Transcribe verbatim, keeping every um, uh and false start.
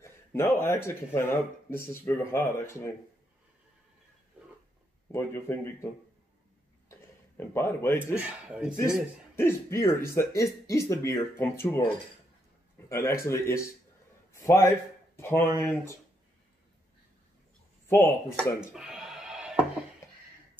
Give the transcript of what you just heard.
Now I actually can find out. This is very hard, actually. What do you think, Victor? And by the way, this Are you this serious? This beer is the is, is the beer from Tuborg, and actually is five point four percent.